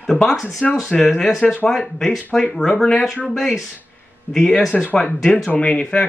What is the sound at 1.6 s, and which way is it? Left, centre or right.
Speech, centre.